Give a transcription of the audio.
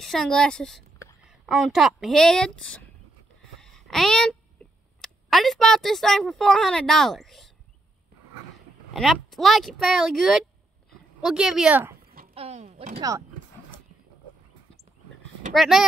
Sunglasses on top of my heads. And I just bought this thing for $400. And I like it fairly good. We'll give you a, what you call it? Right now.